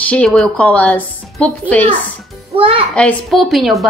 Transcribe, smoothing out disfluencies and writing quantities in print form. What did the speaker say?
She will call us poop face. What? It's poop in your butt.